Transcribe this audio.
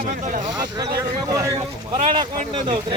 પરાડા કોઈને દઉં.